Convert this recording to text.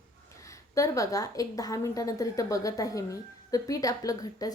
तर बघा, एक 10 मिनिटानंतर इथं बघत आहे मी, तर पीठ आपलं घट्ट.